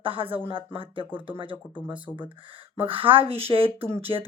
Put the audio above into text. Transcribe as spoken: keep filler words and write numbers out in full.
जाऊन आत्महत्या करतो माझ्या कुटुंबासोबत. मग हा विषय तुमच्यात.